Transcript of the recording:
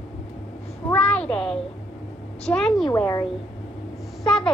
Friday, January 7.